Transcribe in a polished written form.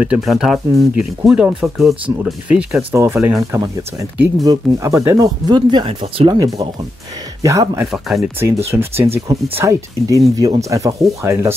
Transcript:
Mit Implantaten, die den Cooldown verkürzen oder die Fähigkeitsdauer verlängern, kann man hier zwar entgegenwirken, aber dennoch würden wir einfach zu lange brauchen. Wir haben einfach keine 10 bis 15 Sekunden Zeit, in denen wir uns einfach hochheilen lassen.